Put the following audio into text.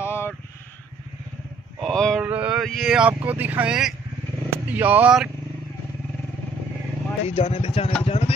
और ये आपको दिखाएं यार जी, जाने दे जाने दे जाने दे।